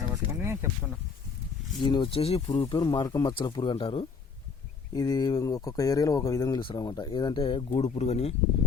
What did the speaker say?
పట్టుకుని చెప్తున్నా. దీని వచ్చేసి పురుగు పేరు మార్క మచ్చల పురుగు అంటారు. ఇది ఒక్కొక్క ఏరియాలో ఒక విధంగా పిలుస్తారు అనమాట. ఏదంటే గూడు పురుగు అని.